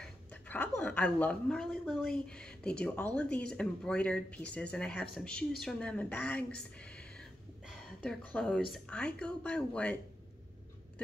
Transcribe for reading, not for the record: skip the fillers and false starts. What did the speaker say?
The problem, I love Marlelili. They do all of these embroidered pieces, and I have some shoes from them and bags. Their clothes, I go by what